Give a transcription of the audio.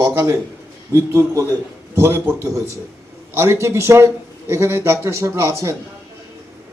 অকালে মৃত্যুর কোলে ঢলে পড়তে হয়েছে। আরেকটি বিষয়, এখানে ডাক্তার সাহেবরা আছেন।